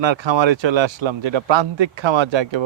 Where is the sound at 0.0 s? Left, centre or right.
Right.